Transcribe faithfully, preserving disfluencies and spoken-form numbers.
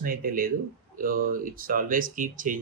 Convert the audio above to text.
అయితే లేదు. It's always keep change.